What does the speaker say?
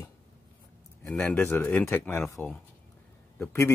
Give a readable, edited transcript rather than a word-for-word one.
And then this is the intake manifold. The PV.